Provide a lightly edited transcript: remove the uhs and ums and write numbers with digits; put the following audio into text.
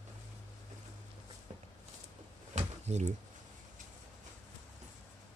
見る？